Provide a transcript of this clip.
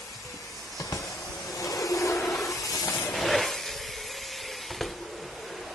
(no speech)